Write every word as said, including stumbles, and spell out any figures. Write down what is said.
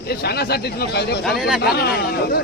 చాలా.